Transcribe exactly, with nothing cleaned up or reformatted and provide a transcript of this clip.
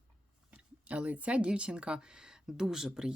Але ця дівчинка дуже приємна.